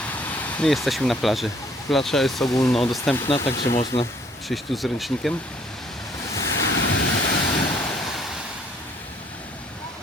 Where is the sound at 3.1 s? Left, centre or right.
Left.